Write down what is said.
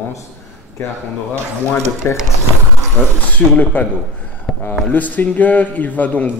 Car on aura moins de pertes sur le panneau. Le stringer, il va donc